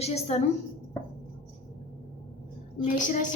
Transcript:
చూసేస్తాను. మేషరాశి.